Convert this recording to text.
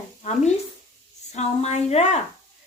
আমি সামাইরা।